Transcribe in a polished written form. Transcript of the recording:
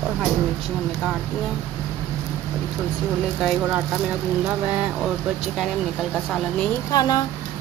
और हरी मिर्ची हमने काट दी हैं और थोड़ी सी और लेकर आई। और आटा मेरा गूंदा हुआ है और बच्चे कह रहे हैं हमने कल का सालन नहीं खाना।